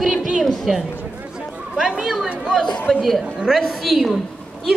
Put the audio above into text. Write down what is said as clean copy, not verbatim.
Укрепимся. Помилуй, Господи, Россию и